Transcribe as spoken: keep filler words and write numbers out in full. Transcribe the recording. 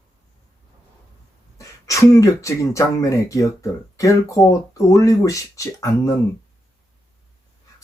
충격적인 장면의 기억들, 결코 떠올리고 싶지 않는.